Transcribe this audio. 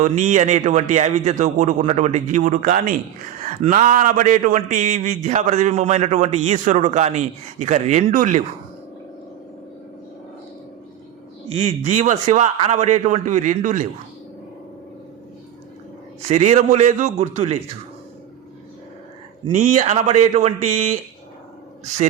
నీ అనేటువంటి అవిద్యతో కూడుకున్నటువంటి జీవుడు కానీ, నా అనబడేటువంటి విద్యా ప్రతిబింబమైనటువంటి ఈశ్వరుడు కానీ ఇక రెండూ లేవు. ఈ జీవ శివ అనబడేటువంటివి రెండూ లేవు. శరీరము లేదు, గుర్తు లేదు. నీ అనబడేటువంటి.